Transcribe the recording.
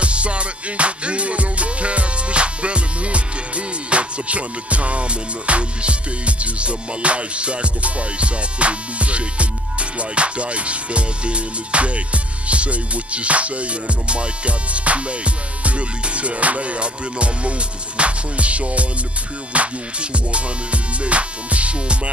Side of Inglewood on the cash, Mission Bell and hood to hood. Once upon a time in the early stages of my life, sacrifice out for the loot, shaking like dice, forever in a day. Say what you say on the mic I display. Philly to LA, I've been all over, from Crenshaw and Imperial to 108th. I'm sure.